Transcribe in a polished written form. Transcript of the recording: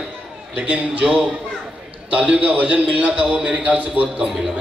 लेकिन जो तालियों का वजन मिलना था वो मेरे ख्याल से बहुत कम मिला।